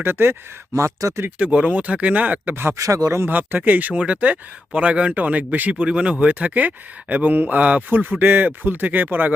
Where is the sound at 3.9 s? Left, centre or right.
Right.